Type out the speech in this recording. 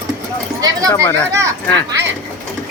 ไม่ธรรมดา